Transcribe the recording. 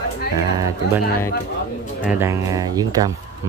Bên đàn dương cầm.